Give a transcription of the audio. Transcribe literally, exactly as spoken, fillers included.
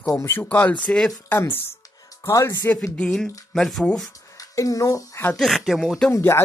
شو قال سيف أمس؟ قال سيف الدين ملفوف انه حتختم وتمضي.